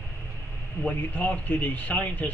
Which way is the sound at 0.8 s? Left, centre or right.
Left.